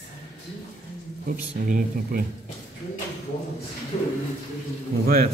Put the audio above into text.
Ups, am venit înapoi. Cumva.